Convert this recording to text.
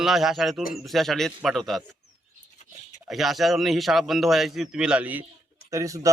ह्या शाळेतून दुसऱ्या शाळेत पाठवतात. ह्या अशा ही शाळा बंद व्हायची वेळ आली तरीसुद्धा.